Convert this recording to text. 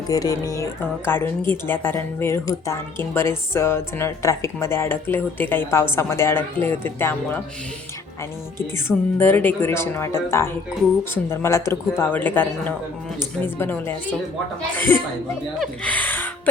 वगैरे मी काढून घेतल्या, कारण वेळ होता. आणखीन बरेच जण ट्रॅफिकमध्ये अडकले होते, काही पावसामध्ये अडकले होते त्यामुळं. आणि किती सुंदर डेकोरेशन वाटत आहे, खूप सुंदर. मला तर खूप आवडले, कारण मीच बनवले असो.